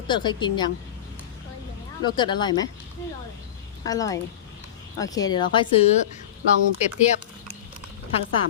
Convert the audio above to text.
เกิร์ตเคยกินยัง เคยแล้ว โยเกิร์ตอร่อยไหม ไม่อร่อย อร่อย โอเค เดี๋ยวเราค่อยซื้อลองเปรียบเทียบทั้งสาม